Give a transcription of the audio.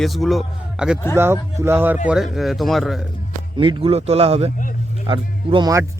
বেসগুলো আগে তোলা হোক, তোলা হওয়ার পরে তোমার মিটগুলো তোলা হবে। আর পুরো মাঠ।